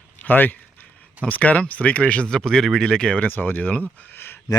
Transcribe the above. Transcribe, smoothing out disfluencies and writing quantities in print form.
Hi, നമസ്കാരം. ശ്രീ ക്രിയേഷൻസിന്റെ പുതിയൊരു വീഡിയോയിലേക്ക് ഏവരെയും സ്വാഗതം ചെയ്തോളൂ. ഞാൻ.